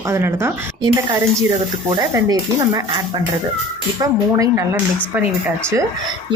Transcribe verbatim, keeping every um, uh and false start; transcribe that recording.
அதனால தான் இந்த கருஞ்சீரகத்து கூட வெந்தயத்தையும் நம்ம ஆட் பண்ணுறது. இப்போ மூணையும் நல்லா மிக்ஸ் பண்ணி விட்டாச்சு.